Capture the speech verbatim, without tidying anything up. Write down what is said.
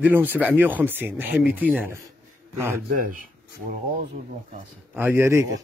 دير لهم سبعمية وخمسين، نحي ميتين ألف. فيها ال beige وال rose وال blanc cassé. ها يا ريك.